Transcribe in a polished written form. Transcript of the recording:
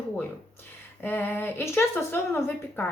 І що стосовно випікання.